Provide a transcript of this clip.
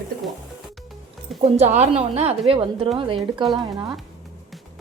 எடுத்துக்குவோம். கொஞ்சம் ஆறின உடனே அதுவே வந்துடும். அதை எடுக்கலாம் வேணாம்.